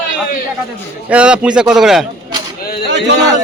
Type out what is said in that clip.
এ দাদা, পুঁইশাক কত করে?